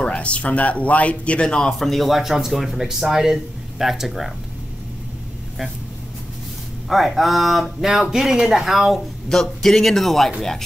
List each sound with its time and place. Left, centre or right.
0.0 s speech: left
1.7 s speech: centre
6.9 s speech: centre
9.3 s speech: centre